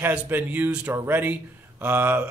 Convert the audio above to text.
Has been used already.